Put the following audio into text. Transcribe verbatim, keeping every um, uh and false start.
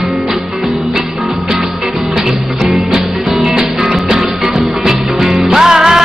(no speech)